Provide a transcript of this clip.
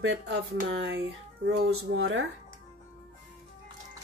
Bit of my rose water.